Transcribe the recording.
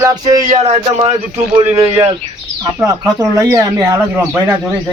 લાગશે યાર, આ તમારે જુઠ્ઠું બોલીને યાર. આપણે અખતરો લઈએ, અમે હાલ જ રોમભાઈના જોડે.